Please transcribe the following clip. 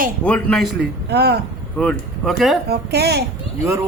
Hold nicely. Oh. Hold. Okay? Okay. You are.